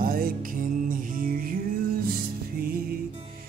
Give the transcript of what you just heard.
I can hear you speak.